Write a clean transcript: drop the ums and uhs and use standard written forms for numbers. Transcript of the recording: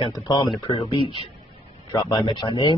10th and Palm in Imperial Beach. Drop by, mention my name.